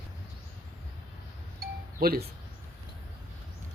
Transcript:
बोलिए सर।